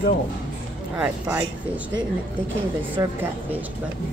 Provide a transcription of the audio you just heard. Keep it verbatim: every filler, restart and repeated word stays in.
Don't. All right, fried fish. They, they can't even serve catfish, but.